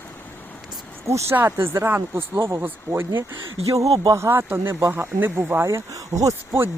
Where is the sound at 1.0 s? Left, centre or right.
Right.